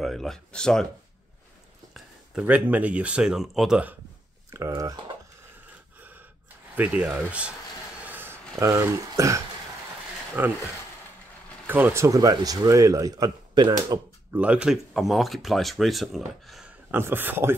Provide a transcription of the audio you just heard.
Really. So the Redmini you've seen on other videos, and kind of talking about this really, I'd been out up locally a marketplace recently, and for